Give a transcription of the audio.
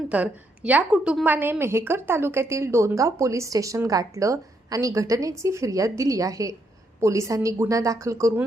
नंतर या कुटुंबाने मेहकर तालुक्यातील डोणगाव पोलीस स्टेशन गाठलं आणि घटनेची फिर्याद दिली आहे. पोलिसांनी गुन्हा दाखल करून.